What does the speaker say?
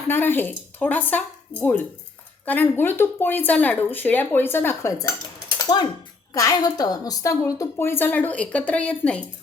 टाकणार आहे थोडासा गूळ, कारण गुळ तूप पोळीचा लाडू शिळ्या पोळीचा दाखवायचा आहे. पण काय होतं, नुसता गुळ तूप पोळीचा लाडू एकत्र येत नाही.